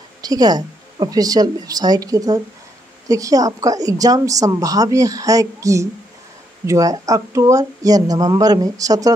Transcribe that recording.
ठीक है, official website के तहत। देखिए, आपका एग्ज़ाम संभाव्य है कि जो है अक्टूबर या नवंबर में 17।